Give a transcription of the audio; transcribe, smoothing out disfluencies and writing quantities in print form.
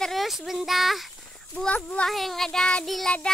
Terus benda buah-buah yang ada di ladang.